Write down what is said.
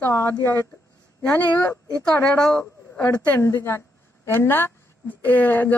ആദ്യമായിട്ട് ഞാൻ ഈ കടയുടെ അടുത്തുണ്ട്. ഞാൻ എന്നെ.